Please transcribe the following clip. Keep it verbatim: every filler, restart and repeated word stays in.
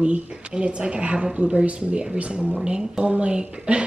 Week, and it's like I have a blueberry smoothie every single morning. So I'm like,